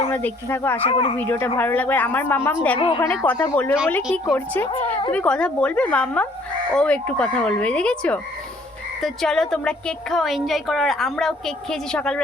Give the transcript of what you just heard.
তোমরা দেখতে থাকো, আশা করি ভিডিওটা ভালো লাগবে। আর আমার মাম্মাম দেখো ওখানে কথা বলবে বলে কি করছে। তুমি কথা বলবে মাম্মাম? ও একটু কথা বলবে, দেখেছো তো? চলো তোমরা কেক খাও, এনজয় করো। আর আমরাও কেক খেয়েছি সকালবেলা।